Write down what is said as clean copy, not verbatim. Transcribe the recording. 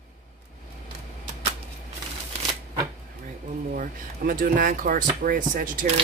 All right, one more. I'm going to do a 9-card spread, Sagittarius.